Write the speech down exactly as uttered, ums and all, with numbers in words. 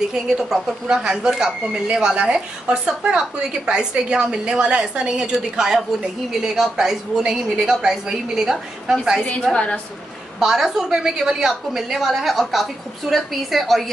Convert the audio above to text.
देखेंगे तो प्रॉपर पूरा हैंडवर्क आपको मिलने वाला है और सब पर आपको देखिए प्राइस टैग यहाँ मिलने वाला है। ऐसा नहीं है जो दिखाया वो नहीं मिलेगा, प्राइस वो नहीं मिलेगा, प्राइस वही मिलेगा। मैम प्राइस की इसकी रेंज बात बारह सौ। बारह सौ रुपये में केवल ये आपको मिलने वाला है और काफ़ी खूबसूरत पीस है। और ये।